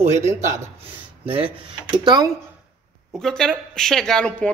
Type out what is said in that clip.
Correia dentada, né? Então, o que eu quero chegar no ponto.